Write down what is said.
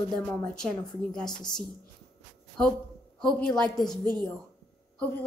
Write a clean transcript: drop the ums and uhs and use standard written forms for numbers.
Them on my channel for you guys to see. Hope you like this video. Hope you